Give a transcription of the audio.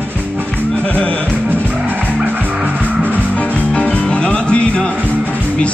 Una mattina mi